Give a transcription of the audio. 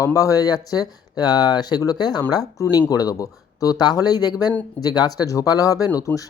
লম্বা হয়ে যাচ্ছে, সেগুলোকে আমরা প্রুনিং করে দেবো। তো তাহলেই দেখবেন যে গাছটা ঝোপালো হবে, নতুন।